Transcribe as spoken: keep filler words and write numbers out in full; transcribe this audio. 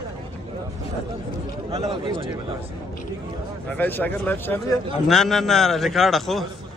هغه شاګرد live چالو؟ نه نه نه، ریکارډ خو.